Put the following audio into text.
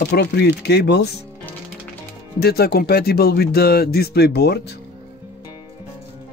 Appropriate cables that are compatible with the display board.